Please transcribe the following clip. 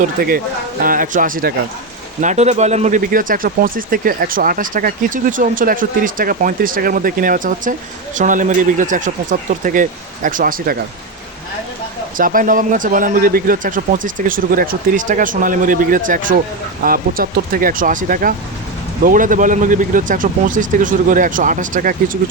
থেকে 180 টাকা। নাটোরে ব্রয়লার মুরগি বিক্রি হচ্ছে 125 থেকে 128 টাকা। কিছু কিছু অঞ্চলে 130 টাকা, 35 টাকার মধ্যে কিনে বেচা হচ্ছে। সোনালী মুরগি বিক্রি হচ্ছে 175 থেকে 180 টাকা। চাঁপাই নবাবগঞ্জে ব্রয়লার মুরগি বিক্রি হচ্ছে 125 থেকে শুরু করে 130 টাকা। সোনালী মুরগি বিক্রি হচ্ছে 175 থেকে 180 টাকা। বগুড়াতে ব্রয়লার মুরগি বিক্রি হচ্ছে 125 থেকে শুরু করে 128 টাকা। কিছু কিছু।